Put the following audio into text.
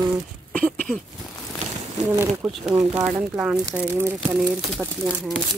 ये मेरे कुछ गार्डन प्लांट्स है, ये मेरे कनेर की पत्तियां हैं।